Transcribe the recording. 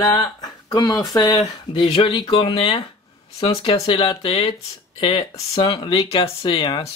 Là, comment faire des jolis cornets sans se casser la tête et sans les casser, hein.